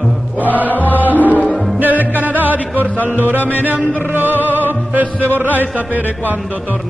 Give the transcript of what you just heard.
Nel Canada di corsa allora me ne andrò, e se vorrai sapere quando tornerò.